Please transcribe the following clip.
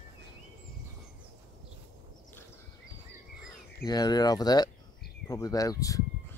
The area over there, probably about